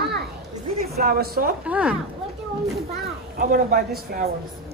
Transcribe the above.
Is this a flower shop? What do you want to buy? I want to buy this flower.